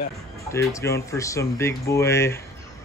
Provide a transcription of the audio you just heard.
David's going for some big boy.